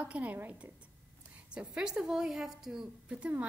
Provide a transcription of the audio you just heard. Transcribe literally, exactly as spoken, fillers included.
Can I write it? So first of all, you have to put in mind.